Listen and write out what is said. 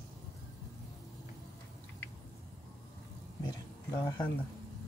Mira, va bajando.